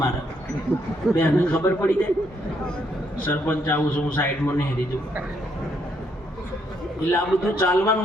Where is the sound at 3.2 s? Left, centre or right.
Left.